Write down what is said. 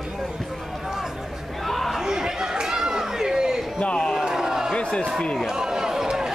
No, questa è sfiga.